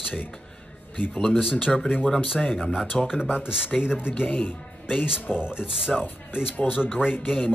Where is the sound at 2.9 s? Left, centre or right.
Centre.